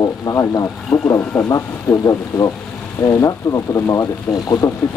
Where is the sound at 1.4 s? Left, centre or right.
Left.